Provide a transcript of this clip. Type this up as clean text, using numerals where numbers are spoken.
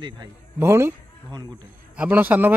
ଭାଇ। ଭଉଣୀ? ଭଉଣୀ ଗୋଟେ। ଆପଣ ସାନ ଭାଇ।